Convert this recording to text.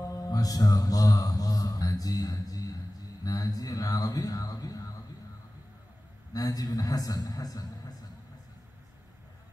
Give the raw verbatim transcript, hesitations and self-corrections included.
ما شاء الله. ناجي ناجي العربي، ناجي بن حسن.